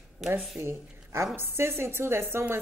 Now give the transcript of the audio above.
Let's see. I'm sensing too that someone